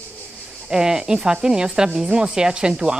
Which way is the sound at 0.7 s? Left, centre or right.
Centre.